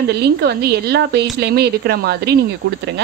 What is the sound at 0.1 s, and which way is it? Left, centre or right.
A woman's voice, right.